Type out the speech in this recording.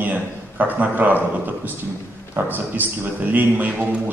Как награда. Вот, допустим, как записки в это «лень моего мужа».